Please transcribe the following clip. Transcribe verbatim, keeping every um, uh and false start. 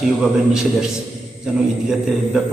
ভাবে নিষেধ আসছে যেন ঈদগাতে ব্যাপক।